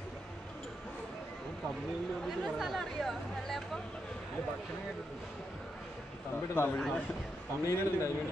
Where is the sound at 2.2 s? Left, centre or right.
Centre.